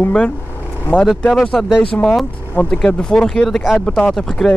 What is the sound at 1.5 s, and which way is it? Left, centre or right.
Speech, centre.